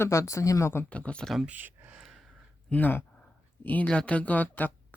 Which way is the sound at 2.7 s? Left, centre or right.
Left.